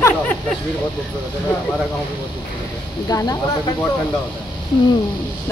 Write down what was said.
कश्मीर बहुत खूबसूरत है, हमारा गांव भी बहुत खूबसूरत है। गाना वहाँ पे भी बहुत ठंडा होता है।